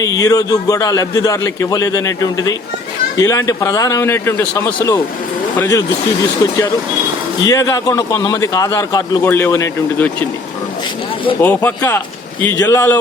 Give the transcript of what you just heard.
ఈ రోజు కూడా లబ్ధిదారులకు ఇవ్వలేదనేటువంటిది, ఇలాంటి ప్రధానమైనటువంటి సమస్యలు ప్రజలు దృష్టికి తీసుకొచ్చారు. ఇవే కాకుండా కొంతమందికి ఆధార్ కార్డులు కూడా లేవనేటువంటిది వచ్చింది. ఓ పక్క ఈ జిల్లాలో.